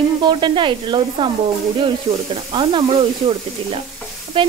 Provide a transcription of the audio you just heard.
Important ആയിട്ടുള്ള ഒരു സംഭവം കൂടി ഒഴിച്ചു കൊടുക്കണം. അത് നമ്മൾ ഒഴിച്ചു കൊടുത്തിട്ടില്ല. അപ്പോൾ.